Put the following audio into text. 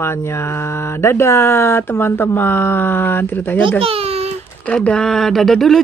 Semuanya. Dadah teman-teman. Ceritanya udah. Dadah, dadah dulu.